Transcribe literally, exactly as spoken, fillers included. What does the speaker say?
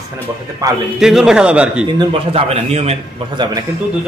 মাঝখানে বসাতে পারবেন। তিনজন বসা যাবে আর কি? তিনজন বসা যাবে না, নিয়মে বসা যাবে না, কিন্তু।